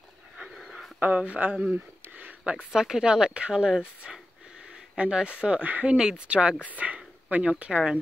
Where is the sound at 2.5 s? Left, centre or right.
Centre.